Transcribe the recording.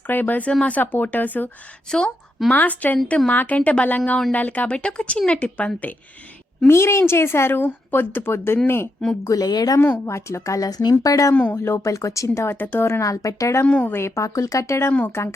Subscribers మా supporters. So మా strength మాకంటే బలంగా ఉండాలి కాబట్టి ఒక చిన్న టిప్ అంతే. మీరేం చేశారు? పొద్దు పొద్దున్నే ముగ్గులు వేయడము, వాటిలో కలర్స్ నింపడము, లోపలికి వచ్చిన తర్వాత తోరణాలు పెట్టడము, వేపాకులు కట్టడము, కంకణ.